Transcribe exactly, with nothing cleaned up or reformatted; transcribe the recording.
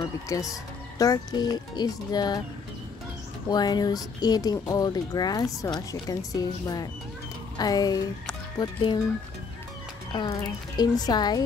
Because turkey is the one who's eating all the grass. So as you can see, but I put them uh, inside.